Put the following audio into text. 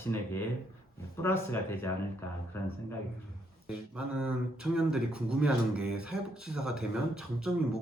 자신에게 플러스가 되지 않을까 그런 생각이 들어요. 많은 청년들이 궁금해하는 게 사회복지사가 되면 장점이.